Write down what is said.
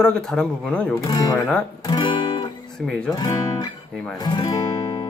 특별하게 다른 부분은 여기 D 마이너, C major, A minor.